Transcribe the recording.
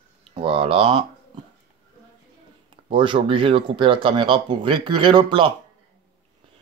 Voilà. Bon, je suis obligé de couper la caméra pour récurer le plat.